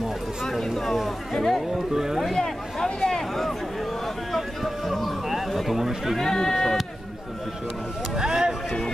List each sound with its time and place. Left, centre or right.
1.3 s speech: centre
2.3 s speech: centre
4.3 s a sound: centre
6.1 s speech: centre
8.2 s speech: centre